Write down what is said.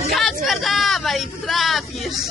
Kacper, dawaj, potrafisz.